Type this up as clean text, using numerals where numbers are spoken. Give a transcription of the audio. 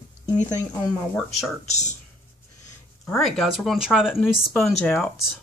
Anything on my work shirts. All right, guys, we're going to try that new sponge out.